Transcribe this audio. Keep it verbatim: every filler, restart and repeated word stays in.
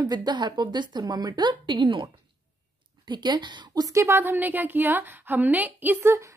With the help of this thermometer T naught. ठीक है, उसके बाद हमने क्या किया, हमने इस।